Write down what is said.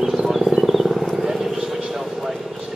The engine just switched off, like just.